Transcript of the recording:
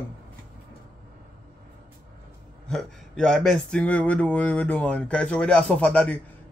Yeah, the best thing we do, man. Cause so we there suffer, daddy.